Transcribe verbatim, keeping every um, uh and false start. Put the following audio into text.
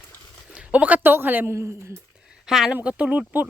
โอ้มันก็ตกอะไรมึง หาแล้วมันก็ตุลุดปุด.